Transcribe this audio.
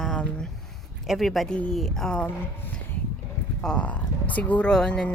Everybody siguro na.